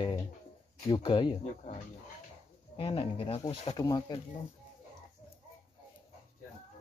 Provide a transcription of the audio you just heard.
Yoga ya. Yoga ya. Enak nih kira aku wis kadung make.